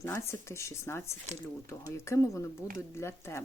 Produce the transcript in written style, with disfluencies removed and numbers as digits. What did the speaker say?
15-16 лютого. Якими вони будуть для тебе?